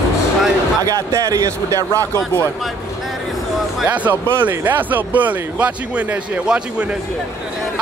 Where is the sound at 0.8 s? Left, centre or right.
Right.